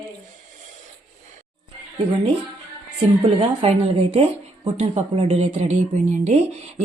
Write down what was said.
ఇదిగోండి, సింపుల్గా ఫైనల్గా అయితే పుట్నాల పప్పు లడ్డూలు అయితే రెడీ అయిపోయినాయండి.